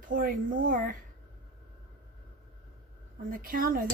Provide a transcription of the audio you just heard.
Pouring more on the counter.